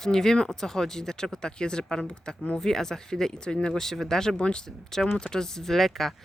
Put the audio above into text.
Nie wiemy, o co chodzi, dlaczego tak jest, że Pan Bóg tak mówi, a za chwilę i co innego się wydarzy, bądź czemu cały czas zwleka.